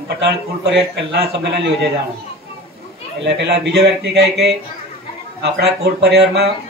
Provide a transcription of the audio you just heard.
પટાણ કુળ પરિવાર પહેલા સંમેલન યોજે જાણો. એટલે પેલા બીજો વ્યક્તિ કહે કે આપણા કુળ પરિવારમાં.